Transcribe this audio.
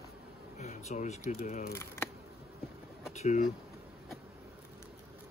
And it's always good to have two.